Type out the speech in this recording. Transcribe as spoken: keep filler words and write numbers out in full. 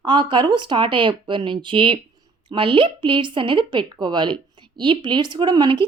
ఆ కరువు స్టార్ట్ అయ్యే నుంచి మళ్ళీ ప్లీట్స్ అనేది పెట్టుకోవాలి. ఈ ప్లీట్స్ కూడా మనకి.